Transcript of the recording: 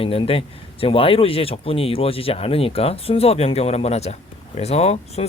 있는데 지금 y로 이제 적분이 이루어지지 않으니까 순서 변경을 한번 하자. 그래서 순서